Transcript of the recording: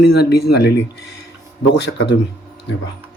Design आलेली, बघू शकता तुम्ही. हे पहा.